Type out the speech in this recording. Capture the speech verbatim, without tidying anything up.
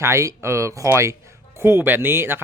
ช้เอ่อคอยคู่แบบนี้นะครับ